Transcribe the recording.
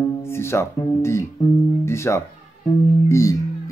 C sharp, D, D sharp, E.